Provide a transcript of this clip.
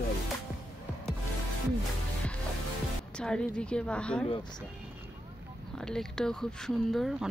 চারিদিকে পাহাড়, আর লেকটাও খুব সুন্দর।